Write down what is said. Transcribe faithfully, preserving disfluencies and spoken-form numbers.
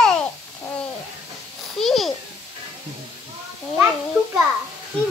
That's Puka.